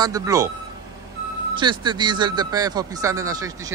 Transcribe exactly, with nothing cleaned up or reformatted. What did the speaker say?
AdBlue. Czysty diesel D P F opisany na sześć tysięcy.